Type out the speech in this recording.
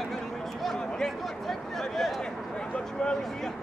Got you early here.